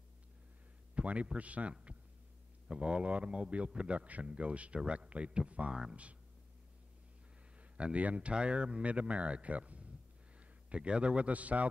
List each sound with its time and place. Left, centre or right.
0.9 s a man's voice: right
7.7 s a man's voice: right